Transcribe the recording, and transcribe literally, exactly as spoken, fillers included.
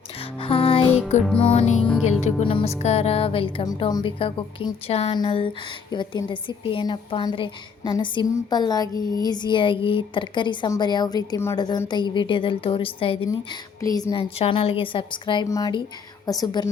Hi, good morning, ಎಲ್ರಿಗೂ ನಮಸ್ಕಾರ. Welcome to Ambika cooking channel. ಇವತ್ತಿನ ರೆಸಿಪಿ ಏನಪ್ಪ ಅಂದರೆ, ನಾನು ಸಿಂಪಲ್ಲಾಗಿ ಈಸಿಯಾಗಿ ತರಕಾರಿ ಸಾಂಬಾರು ಯಾವ ರೀತಿ ಮಾಡೋದು ಅಂತ ಈ ವಿಡಿಯೋದಲ್ಲಿ ತೋರಿಸ್ತಾ ಇದ್ದೀನಿ. ಪ್ಲೀಸ್ ನನ್ನ ಚಾನಲ್ಗೆ ಸಬ್ಸ್ಕ್ರೈಬ್ ಮಾಡಿ, ಹೊಸಬರನ್ನ.